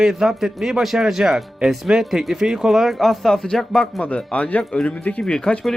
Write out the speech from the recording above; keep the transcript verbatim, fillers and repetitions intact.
Zapt etmeyi başaracak. Esme teklife ilk olarak asla sıcak bakmadı. Ancak önümüzdeki birkaç bölüm